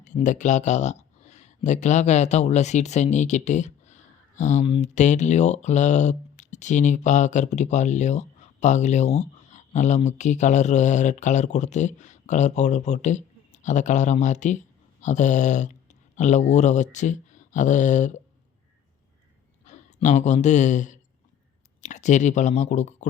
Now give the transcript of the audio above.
இந்த கிலாக்காய் தான். இந்த கிலாக்காயை தான் உள்ள சீட்ஸை நீக்கிட்டு தேன்லேயோ இல்லை சீனி கருப்பட்டி பால்லையோ பாகுலேயும் நல்லா முக்கி colour red colour கொடுத்து கலர் பவுடர் போட்டு அதை கலராக மாற்றி அதை நல்லா ஊற வச்சு அதை நமக்கு வந்து செர்ரி பழமாக.